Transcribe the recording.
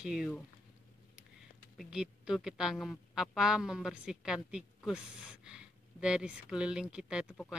Begitu kita membersihkan tikus dari sekeliling kita itu pokoknya.